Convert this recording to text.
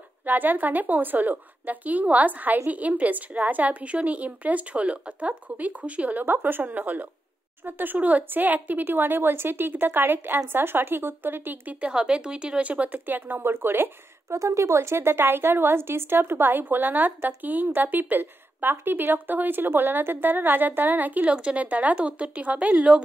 রাজার কানে পৌঁছলো। The king was highly impressed. রাজা ভীষণই ইমপ্রেসড হলো, অর্থাৎ খুবই খুশি হলো বা প্রসন্ন হলো। প্রশ্নোত্তর শুরু হচ্ছে। অ্যাক্টিভিটি ওয়ানে বলছে, "Tick the correct answer." সঠিক উত্তরে টিক দিতে হবে। দুইটি রয়েছে, প্রত্যেকটি 1 নম্বর করে। প্রথমটি বলছে, "The tiger was disturbed by Bholanath, the king, the people." বাঘটি বিরক্ত হয়েছিল ভোলানাথের দ্বারা, রাজার দ্বারা নাকি লোকজনের দ্বারা? তো উত্তরটি হবে লোক।